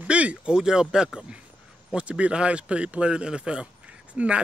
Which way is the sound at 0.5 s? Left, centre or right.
Centre.